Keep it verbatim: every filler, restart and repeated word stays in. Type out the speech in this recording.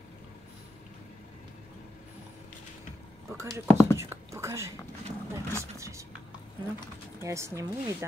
Покажи кусочек, покажи. Дай посмотреть. Ну, я сниму и дам.